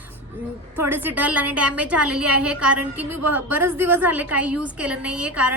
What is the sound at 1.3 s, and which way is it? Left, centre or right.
A woman's voice, right.